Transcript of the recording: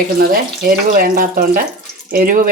എരിവ് വേണ്ടാത്തതുകൊണ്ട് എരിവ്.